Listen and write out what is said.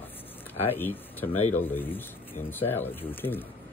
I eat tomato leaves in salads routinely.